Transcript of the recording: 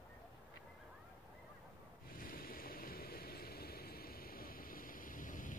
(no speech)